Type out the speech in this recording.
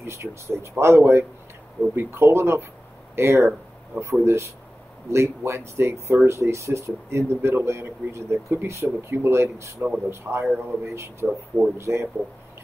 Eastern states. By the way, there will be cold enough air for this late Wednesday, Thursday system in the Mid-Atlantic region. There could be some accumulating snow in those higher elevations, for example.